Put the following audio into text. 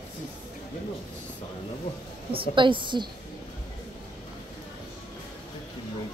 C'est pas ici.